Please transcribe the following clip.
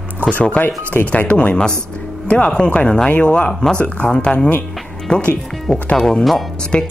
ご紹介していきたいと思います。では今回の内容は、まず簡単にロキオクタゴンのスペッ